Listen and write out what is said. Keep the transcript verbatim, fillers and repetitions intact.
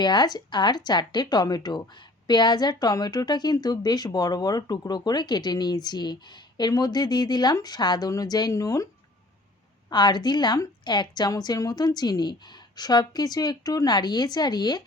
পেঁয়াজ আর চারটে টমেটো। পেঁয়াজ আর টমেটোটা কিন্তু বেশ বড় বড় টুকরো করে কেটে নিয়েছি। এর মধ্যে দিয়ে দিলাম স্বাদ অনুযায়ী নুন আর দিলাম এক চামচের মতন চিনি। সব কিছু একটু নাড়িয়ে চাড়িয়ে।